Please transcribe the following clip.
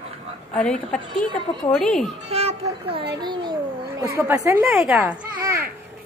अरबी की पत्ती का पकौड़ी? हाँ, पकौड़ी नहीं। उसको पसंद आएगा? हाँ।